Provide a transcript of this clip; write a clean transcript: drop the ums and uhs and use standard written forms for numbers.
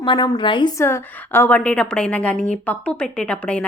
మనం రైస్ వండేటప్పుడైనా కానీ, పప్పు పెట్టేటప్పుడైనా.